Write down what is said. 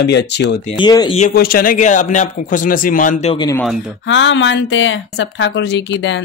भी अच्छी होती हैं। ये क्वेश्चन है कि अपने आप को खुशनसीब मानते हो कि नहीं मानते हो? हाँ मानते हैं, सब ठाकुर जी की देन।